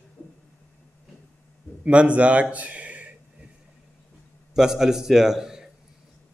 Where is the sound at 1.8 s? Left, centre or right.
Right.